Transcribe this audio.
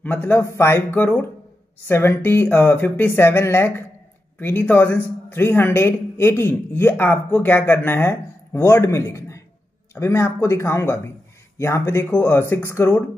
मतलब 5 करोड़ 57 लाख 20,318। ये आपको क्या करना है, वर्ड में लिखना है। अभी मैं आपको दिखाऊंगा। अभी यहाँ पे देखो 6 करोड़।